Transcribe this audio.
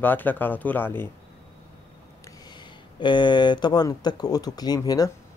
يبعت لك على طول عليه. طبعا التك auto claim هنا.